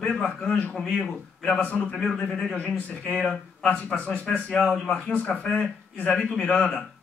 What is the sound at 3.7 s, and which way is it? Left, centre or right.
Speech, left.